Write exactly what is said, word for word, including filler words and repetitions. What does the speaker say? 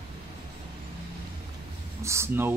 Snow.